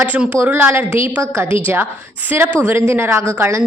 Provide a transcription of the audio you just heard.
மற்றும் பொருளாளர் தீபக் கதிஜா சிறப்பு விருந்தினராக கலந்து.